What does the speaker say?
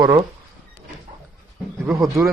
Boro. Ibá hoddúr.